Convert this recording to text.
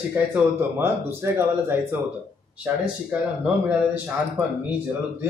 शिकायचं होतं, मग दुसऱ्या गावाला जायचं होतं. शाळेत शिकायला न मिळालेले शहाणपण मी जलालुद्दीन.